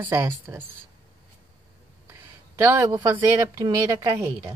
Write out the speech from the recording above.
Extras. Então, eu vou fazer a primeira carreira.